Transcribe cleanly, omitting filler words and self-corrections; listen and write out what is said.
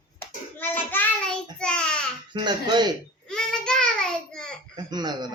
मला घालायचं. नकोय. मला घालायचं. नको.